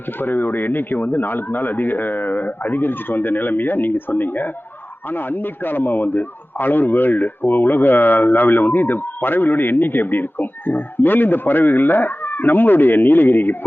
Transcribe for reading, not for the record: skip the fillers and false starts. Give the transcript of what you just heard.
பறவையோட எண்ணிக்கை வந்து நாளுக்கு நாள் அதிகரிச்சுட்டு வந்த நிலைமையை நீங்க சொன்னீங்க. ஆனா அண்மை காலமா வந்து all over world, உலக அளவில் வந்து இந்த பறவைகளோட எண்ணிக்கை எப்படி இருக்கும்? மேலும் இந்த பறவைகள்ல நம்மளுடைய நீலகிரிக்கு.